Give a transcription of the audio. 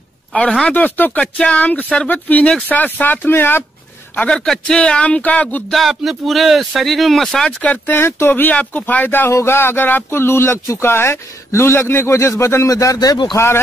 और हाँ दोस्तों, कच्चा आम का शरबत पीने के साथ साथ में आप अगर कच्चे आम का गुद्दा अपने पूरे शरीर में मसाज करते हैं तो भी आपको फायदा होगा। अगर आपको लू लग चुका है, लू लगने की वजह से बदन में दर्द है, बुखार है।